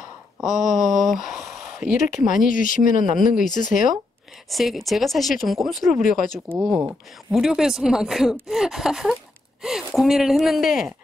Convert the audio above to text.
이렇게 많이 주시면 남는 거 있으세요? 제가 사실 좀 꼼수를 부려가지고 무료 배송만큼 구매를 했는데.